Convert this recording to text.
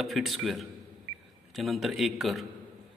Feet square, त्याच्यानंतर एकर.